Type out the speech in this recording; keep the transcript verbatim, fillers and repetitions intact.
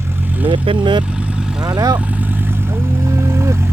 หนืดเป็นหนืดมาแล้ว